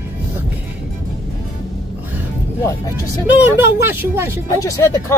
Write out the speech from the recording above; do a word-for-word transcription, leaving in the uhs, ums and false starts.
Okay. What? I just had the car. No, no, wash it, wash it. I just had the car.